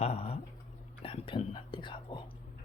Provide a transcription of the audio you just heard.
남편한테 가고.